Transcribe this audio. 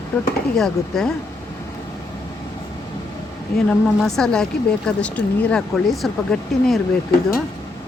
ಒಟ್ಟಿಗೆ ಆಗುತ್ತೆ. ಈಗ ನಮ್ಮ ಮಸಾಲೆ ಹಾಕಿ ಬೇಕಾದಷ್ಟು ನೀರು ಹಾಕ್ಕೊಳ್ಳಿ. ಸ್ವಲ್ಪ ಗಟ್ಟಿನೇ ಇರಬೇಕು ಇದು.